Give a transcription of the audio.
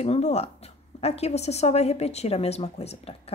Segundo lado. Aqui, você só vai repetir a mesma coisa pra cá.